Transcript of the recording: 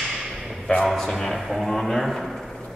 Balancing act going on there.